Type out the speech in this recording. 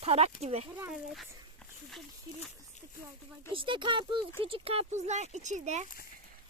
Tarak gibi. Evet. Şurada bir sürü fıstık vardı. İşte karpuz, küçük karpuzların içinde.